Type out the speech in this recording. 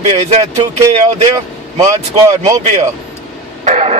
Is that 2K out there? Mod Squad Mobile.